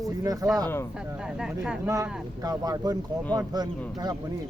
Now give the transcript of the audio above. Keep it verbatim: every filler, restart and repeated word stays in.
ศรีนาคราช สัตต วันนี้ผมมากราบไหว้เพิ่นขอพรเพิ่นนะครับวันนี้